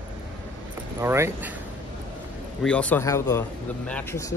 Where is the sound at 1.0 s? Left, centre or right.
Centre.